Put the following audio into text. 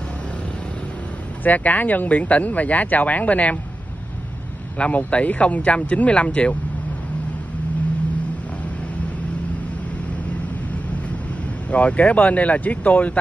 Xe cá nhân biển tỉnh và giá chào bán bên em là 1 tỷ 095 triệu. Rồi kế bên đây là chiếc Toyota.